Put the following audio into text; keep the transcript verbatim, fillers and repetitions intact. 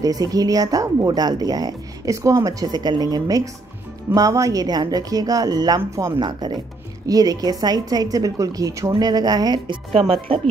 देसी घी लिया था वो डाल दिया है। इसको हम अच्छे से कर लेंगे मिक्स। मावा ये ध्यान रखिएगा लम्प फॉर्म ना करे। ये देखिए साइड साइड से बिल्कुल घी छोड़ने लगा है, इसका मतलब।